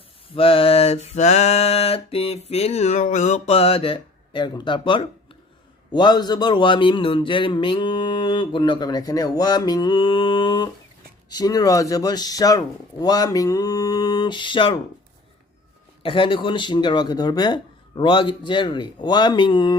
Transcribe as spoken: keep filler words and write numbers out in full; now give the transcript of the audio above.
নাফাসাতি feel উকাদ, এরকম। তারপর wow জবর ওয়া মিম নুন জের মিং, গুণ করবেন এখানে ওয়া মিং, শিন র জবর শার, ওয়া মিং শার। এখানে দেখুন শিনকে রকে ধরবে, র জের রি, ওয়া মিং।